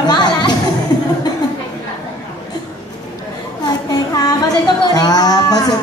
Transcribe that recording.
ว่าแล้ว โอเคค่ะขอเสียงตบมือหน่อยค่ะ ครับขอเสียง